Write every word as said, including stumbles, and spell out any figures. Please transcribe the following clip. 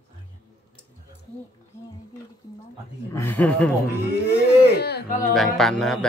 นี่ให้พี่ได้กินบ้าง ผมพี่ แบ่งปันนะครับ